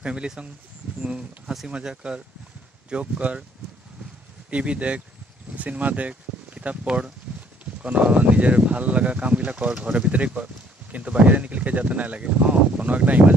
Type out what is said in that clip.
Family संग हंसी मजाक कर, जोक कर, टीवी देख, सिनेमा देख, किताब पढ़, कोनो নিজের ভাল লাগা কামগিলা কর, ঘরের ভিতরেই কর, কিন্তু বাইরে নিকলিকে যেতে নাই লাগে। হ্যাঁ, কোনো একটা।